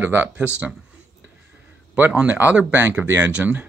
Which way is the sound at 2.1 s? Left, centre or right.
Centre.